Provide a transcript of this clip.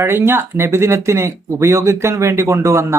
കഴിഞ്ഞ നബിദിനത്തിന് ഉപയോഗിക്കാൻ വേണ്ടി കൊണ്ടുവന്ന